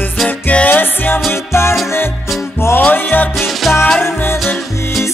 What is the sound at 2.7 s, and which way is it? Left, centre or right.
Music, left.